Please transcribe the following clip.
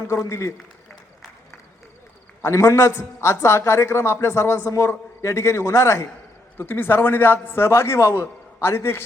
करून दिली आणि म्हणूनच आजचा हा कार्यक्रम आपल्या सर्वांसमोर या ठिकाणी होणार आहे. तर तुम्ही सर्वांनी त्यात सहभागी व्हावं आणि ते.